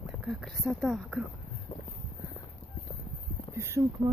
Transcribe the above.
Такая красота вокруг. Спешим к